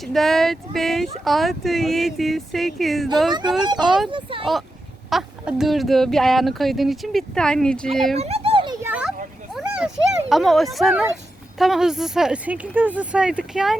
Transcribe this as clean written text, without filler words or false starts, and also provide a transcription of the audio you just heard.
4, 5, 6, 7, 8, 9, 10. 10. Ah, durdu. Bir ayağını koyduğun için bitti anneciğim. Bana da öyle yap. Ona şey Ama o sana tamam hızlı say. Seninkini de hızlı saydık yani.